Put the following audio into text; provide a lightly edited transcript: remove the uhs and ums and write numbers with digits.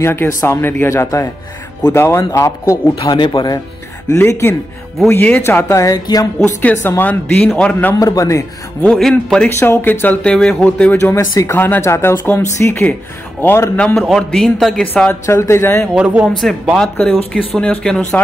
के सामने दिया जाता है। खुदावंद आपको उठाने पर है, लेकिन वो ये चाहता है कि हम उसके समान दीन और नम्र बने। वो इन परीक्षाओं के चलते हुए होते हुए जो हमें सिखाना चाहता है उसको हम सीखे और नम्र और दीनता के साथ चलते जाएं और वो हमसे बात करे, उसकी सुने, उसके अनुसार।